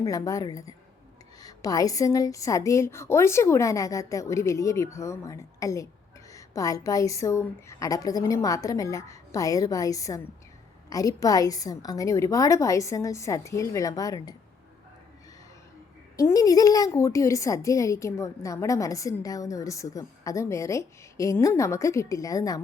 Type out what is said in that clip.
വിളമ്പാറുള്ളത്. പായസങ്ങൾ സദ്യയിൽ ഒഴിച്ചുകൂടാനാകാത്ത ഒരു വലിയ വിഭവമാണ് അല്ലേ? പാൽപ്പായസവും അടപ്രഥമനും മാത്രമല്ല, പയറ് പായസം, അരിപ്പായസം, അങ്ങനെ ഒരുപാട് പായസങ്ങൾ സദ്യയിൽ വിളമ്പാറുണ്ട്. ഇങ്ങനെ ഇതെല്ലാം കൂട്ടി ഒരു സദ്യ കഴിക്കുമ്പോൾ നമ്മുടെ മനസ്സിലുണ്ടാകുന്ന ഒരു സുഖം അതും വേറെ എങ്ങും നമുക്ക് കിട്ടില്ല. അത്.